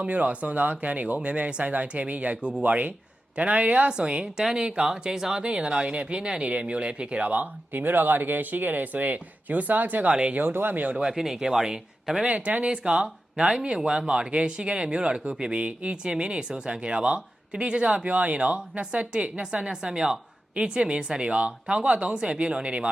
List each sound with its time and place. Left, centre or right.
0.0 s speech: right
5.1 s speech: centre
5.4 s speech: right
7.7 s speech: right
10.1 s speech: right
10.3 s speech: right
11.1 s speech: centre
12.2 s speech: right
12.6 s speech: right
20.6 s speech: right